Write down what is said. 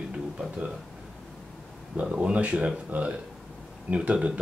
Do, but the owner should have neutered the